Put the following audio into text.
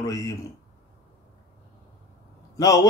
Elohim. Now.